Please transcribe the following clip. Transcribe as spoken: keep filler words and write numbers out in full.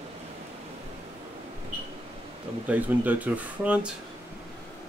Double glazed window to the front.